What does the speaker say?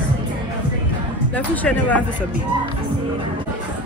The fish never have to be.